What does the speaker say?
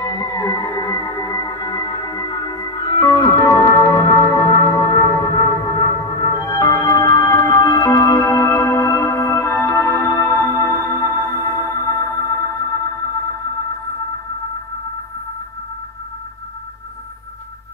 (no speech)